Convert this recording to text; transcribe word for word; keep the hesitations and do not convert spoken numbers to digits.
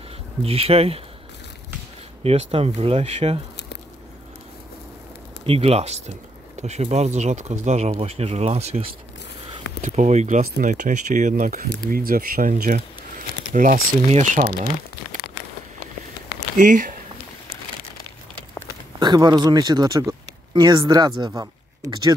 Dzisiaj jestem w lesie iglastym. To się bardzo rzadko zdarza właśnie, że las jest typowo iglasty. Najczęściej jednak widzę wszędzie lasy mieszane. I chyba rozumiecie, dlaczego nie zdradzę wam, gdzie